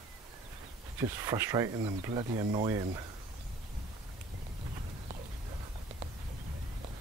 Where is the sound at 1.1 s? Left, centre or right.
Centre.